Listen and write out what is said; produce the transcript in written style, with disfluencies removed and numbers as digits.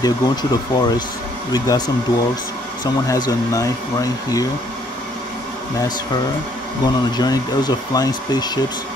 They're going through the forest. We got some dwarves. Someone has a knife right here. That's her going on a journey. Those are flying spaceships.